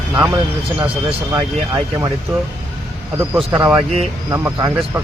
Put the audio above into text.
ನಾಮನಿರ್ದೇಶನ ಸದಸ್ಯರನ್ನಾಗಿ ಆಯ್ಕೆ ಮಾಡಿತ್ತು. ಅದಕ್ಕೋಸ್ಕರವಾಗಿ ನಮ್ಮ ಕಾಂಗ್ರೆಸ್ ಪಕ್ಷ.